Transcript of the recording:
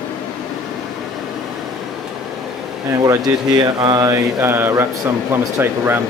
And what I did here, I wrapped some plumber's tape around